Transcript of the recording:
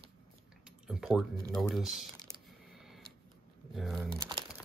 Important notice. And